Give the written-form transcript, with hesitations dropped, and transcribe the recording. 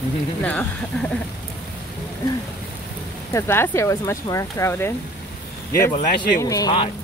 No. Because last year was much more crowded. Yeah, but last year was hot.